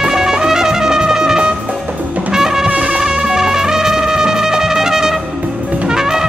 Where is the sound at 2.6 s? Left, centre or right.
Right.